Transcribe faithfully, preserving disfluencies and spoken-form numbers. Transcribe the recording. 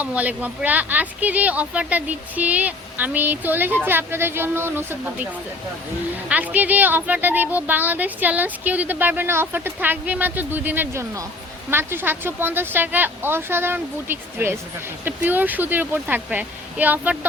আসসালামু আলাইকুম আপুরা, আজকে যে অফারটা দিচ্ছি, আমি চলে এসেছি আপনাদের জন্য নুসরাত বুটিক্স। আজকে যে অফারটা দেবো, বাংলাদেশ চ্যালেঞ্জ, কেউ দিতে পারবে না। অফারটা থাকবে মাত্র দুই দিনের জন্য, মাত্র সাতশো পঞ্চাশ টাকায় অসাধারণ বুটিক্স ড্রেস, এটা পিওর সুতির উপর থাকবে। এই অফারটা।